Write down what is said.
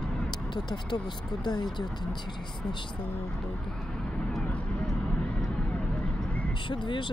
Тот автобус куда идет, интересно, сейчас я его пойду. Еще движется.